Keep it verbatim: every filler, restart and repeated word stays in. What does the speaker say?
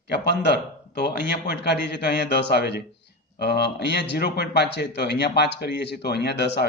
કે આ પંદર, તો અહીંયા પોઈન્ટ કાઢીએ છીએ તો અહીંયા દસ આવે છે. અહીંયા ઝીરો પોઈન્ટ પાંચ છે તો અહીંયા પાંચ કરીએ છીએ તો અહીંયા દસ આવે.